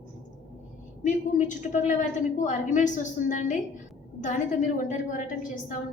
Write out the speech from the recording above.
మీకు మీ చుట్టుపక్కల వారితో మీకు ఆర్గ్యుమెంట్స్ వస్తుందండి. దానితో మీరు ఒంటరి పోరాటం చేస్తూ.